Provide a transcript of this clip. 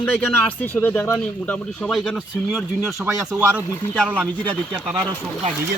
আমরা এখানে আসছি, সবাই দেখরানি মোটামুটি সবাই এখানে সিনিয়র জুনিয়র সবাই আছে। ও আরো দুই তিনটা আরো লামিজিরা দেখি, তারা আরো সব আগে।